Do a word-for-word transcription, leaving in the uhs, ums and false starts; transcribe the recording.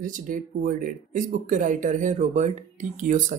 Rich dad poor dad. इस book के writer हैं रॉबर्ट टी कियोसाकी।